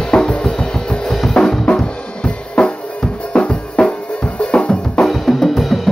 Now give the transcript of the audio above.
(no speech)